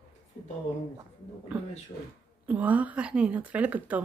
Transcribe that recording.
واخا حنينه طفي عليك الضو.